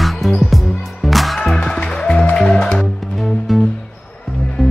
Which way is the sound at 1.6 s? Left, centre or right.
Centre.